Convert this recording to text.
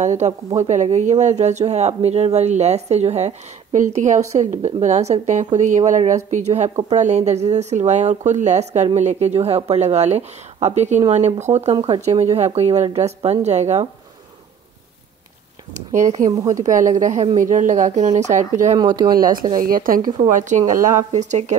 दें तो आपको बहुत प्यारा लगेगा। ये वाला ड्रेस जो है आप मिरर वाली लेस से जो है मिलती है उससे बना सकते हैं खुद ही। ये वाला ड्रेस भी जो है आप कपड़ा लें, दर्जी से सिलवाएं और ख़ुद लेस घर में लेके जो है ऊपर लगा लें। आप यकीन माने बहुत कम खर्चे में जो है आपका ये वाला ड्रेस बन जाएगा। ये देखिए बहुत ही प्यारा लग रहा है, मिरर लगा के उन्होंने साइड पे जो है मोती वाली लेस लगाई है। Thank you for watching. अल्लाह हाफिज़, टेक केयर।